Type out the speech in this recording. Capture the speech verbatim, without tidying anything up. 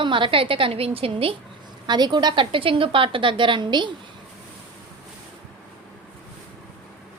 మరక అయితే కనిపించింది. అది కూడా కట్టు చెంగు పాట దగ్గరండి.